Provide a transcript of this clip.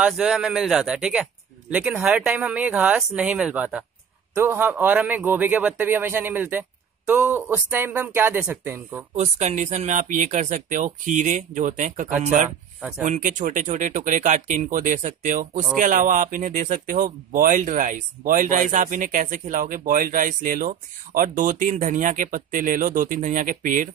जो है हमें मिल जाता है, ठीक है, लेकिन हर टाइम हमें ये घास नहीं मिल पाता, तो हम और हमें गोभी के पत्ते भी हमेशा नहीं मिलते, तो उस टाइम पे हम क्या दे सकते हैं इनको? उस कंडीशन में आप ये कर सकते हो, खीरे जो होते हैं, ककम्बर, अच्छा। उनके छोटे छोटे टुकड़े काट के इनको दे सकते हो। उसके अलावा आप इन्हें दे सकते हो boiled rice. Boiled rice आप इन्हें कैसे खिलाओगे? बॉइल्ड राइस ले लो और 2-3 धनिया के पत्ते ले लो, 2-3 धनिया के पेड़।